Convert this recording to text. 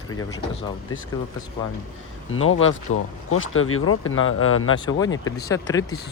Я вже казав, диски легкосплавні. Нове авто коштує в Європі на сьогодні 53 тисячі.